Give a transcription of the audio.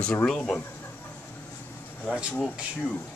There's a real one. An actual queue.